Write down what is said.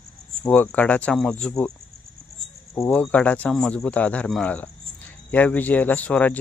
व गडाचा मजबूत आधार मिळाला. या विजयाला स्वराज्य.